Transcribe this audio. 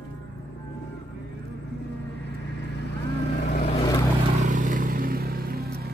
(no speech)